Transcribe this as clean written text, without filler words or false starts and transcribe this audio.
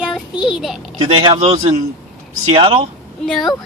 Theater. Do they have those in Seattle? No.